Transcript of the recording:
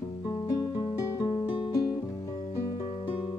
(no speech)